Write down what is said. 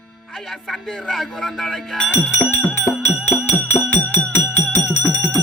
ஐயா சந்திர குழந்தழைக்க.